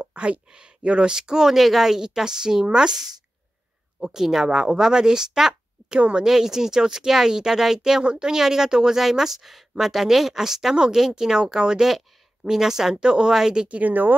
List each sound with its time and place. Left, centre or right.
0.0 s speech: right
6.2 s speech: centre
13.7 s a woman's voice: right